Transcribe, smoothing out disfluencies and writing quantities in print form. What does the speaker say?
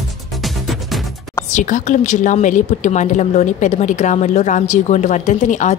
శ్రీకాకుళం జిల్లా మెలియాపుట్టి మండలంలోని పెదమడి గ్రామంలో రామ్జీ గోండ్ వర్ధంతిని.